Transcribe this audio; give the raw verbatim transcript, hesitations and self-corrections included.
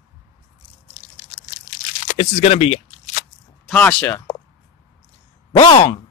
This is gonna be Tasha. Wrong!